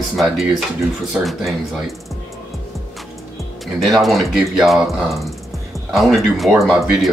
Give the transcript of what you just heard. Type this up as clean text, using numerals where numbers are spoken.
Some ideas to do for certain things, like, and then I want to give y'all, I want to do more of my videos.